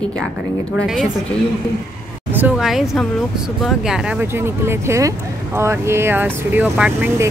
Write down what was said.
क्या करेंगे, थोड़ा अच्छे तो चाहिए। सो गाइस, हम लोग सुबह 11 बजे निकले थे और ये स्टूडियो अपार्टमेंट।